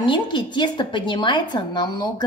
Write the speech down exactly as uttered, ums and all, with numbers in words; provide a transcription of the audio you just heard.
Минке тесто поднимается намного.